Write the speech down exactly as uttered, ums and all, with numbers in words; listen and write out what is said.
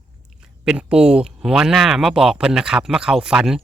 เป็นปูหัวหน้ามาบอกเพิ่นนะครับ มาเข้าฝัน